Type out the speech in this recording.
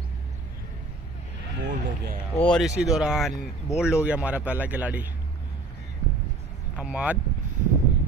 Bold हो गया। और इसी दौरान बोल्ड हो गया हमारा पहला खिलाड़ी अमाद।